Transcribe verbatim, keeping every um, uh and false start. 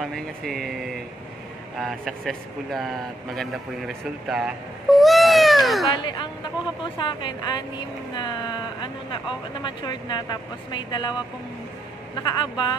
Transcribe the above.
Kami kasi uh, successful at maganda po yung resulta. Wow! Bale, ang nakuha po sa akin, anim na ano na, oh, na matured na, tapos may dalawa pong nakaabang.